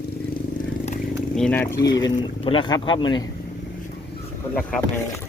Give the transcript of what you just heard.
มีหน้าที่เป็นพลขับครับมื้อนี้ พลขับให้